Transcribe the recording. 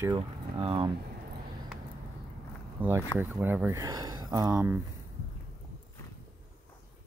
Electric, whatever.